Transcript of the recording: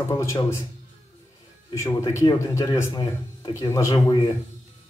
Получалось. Еще вот такие вот интересные, такие ножевые.